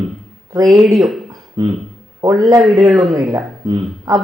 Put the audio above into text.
Radio ഉള്ള വീടുകളിലൊന്നുമില്ല.